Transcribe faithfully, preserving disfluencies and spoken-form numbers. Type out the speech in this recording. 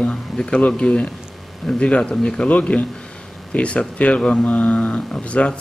Декалоге, девятом декалоге, пятьдесят первом абзаце.